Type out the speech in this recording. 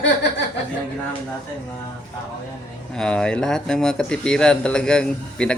Pag ginamit natin, mga tao yan eh. Ay, lahat ng mga katipiran talagang pinag.